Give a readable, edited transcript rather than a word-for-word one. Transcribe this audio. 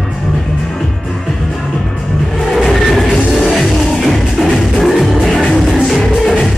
(no speech)